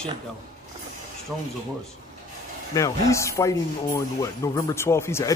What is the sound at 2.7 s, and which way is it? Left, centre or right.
Speech, centre.